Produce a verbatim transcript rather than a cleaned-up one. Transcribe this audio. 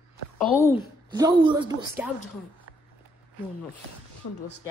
Oh, yo, let's do a scavenger hunt. No, no, don't do a scavenger.